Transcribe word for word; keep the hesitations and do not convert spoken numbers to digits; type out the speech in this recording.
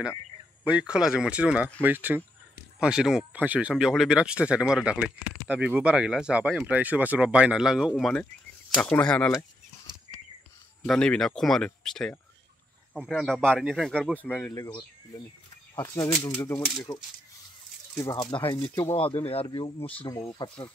बै खोलाजों मोनसे दंना, बैथिं फांसे दङ, फांसे बिफां, बेयाव हले बिराद फिथाइ थादोंमोन आरो दाख्लै। दा बेबो बारा गैला, जाबाय। ओमफ्राय सोरबा सोरबा बायनानै लाङो अमानो, जाख'नो हाया नालाय। दा नैबेना खम आरो फिथाइया। ओमफ्राय आं दा बारिनिफ्राय ओंखारबोफिनबाय नै लोगोफोर, फाथिनाजों दुमजोबदोंमोन बेखौ, जेबो हाबनो हायैनि, थेवबाबो हाबदों नै। आरो बेयाव मुस्रि दंबावो फाथिना।